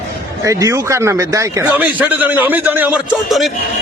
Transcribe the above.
এই ডিউ কার নামে দেয় কেন? আমি সেটা জানি না, আমি জানি আমার চরদানির।